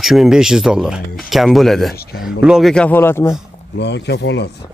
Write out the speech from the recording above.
3500 dollar. Kam bo'ladi. Ularga kafolatmi? Ularga kafolat.